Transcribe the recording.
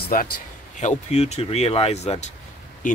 That help you to realize that.